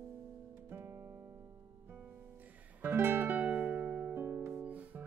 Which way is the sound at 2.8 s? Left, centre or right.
Right.